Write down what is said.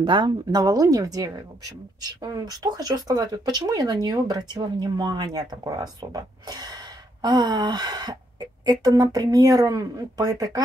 Да, новолуние в Деве, в общем. Что хочу сказать, вот почему я на нее обратила внимание такое особо. Это, например, по этой